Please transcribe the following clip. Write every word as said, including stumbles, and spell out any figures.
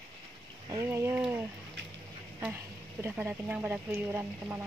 Ayo, ayo. Ah, udah pada kenyang, pada keluyuran kemana.